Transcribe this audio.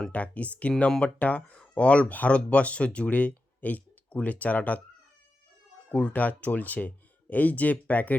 Contact screen নাম্বারটা all Bharatvarsha জুড়ে এই কুলের চারাটা কুলটা চলছে। এই যে প্যাকেট।